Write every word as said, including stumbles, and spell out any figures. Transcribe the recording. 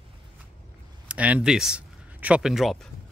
And this, chop and drop.